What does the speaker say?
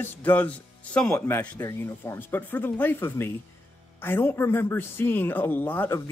This does somewhat match their uniforms, but for the life of me, I don't remember seeing a lot of